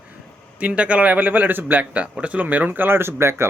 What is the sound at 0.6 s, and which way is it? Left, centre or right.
A man's voice, centre.